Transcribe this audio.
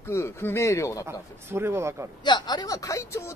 く不明瞭だったんですよ。それはわかる。いや、あれは会長。